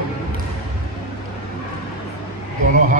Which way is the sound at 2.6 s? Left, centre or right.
Right.